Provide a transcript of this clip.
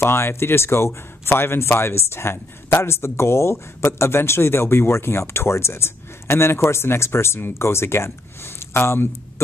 5. They just go 5 and 5 is 10. That is the goal, but eventually they'll be working up towards it. And then, of course, the next person goes again. The